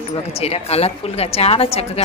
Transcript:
ఒక చీర కలర్ఫుల్గా చాలా చక్కగా.